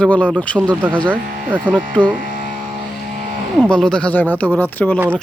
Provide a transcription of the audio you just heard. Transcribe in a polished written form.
রাত্রেবেলা অনেক সুন্দর দেখা যায়, এখন একটু ভালো দেখা যায় না, তবে রাত্রেবেলা অনেক।